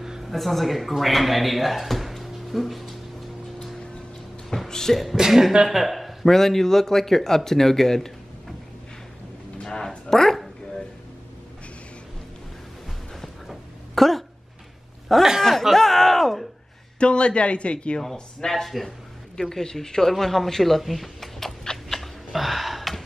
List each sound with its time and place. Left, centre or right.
0.0 s a sound: centre
0.3 s speech: centre
4.5 s speech: centre
5.1 s speech: centre
6.3 s speech: centre
9.6 s a sound: centre
13.5 s a sound: centre
15.1 s speech: centre
15.4 s music: centre
17.0 s speech: left
18.6 s speech: centre
21.8 s a sound: centre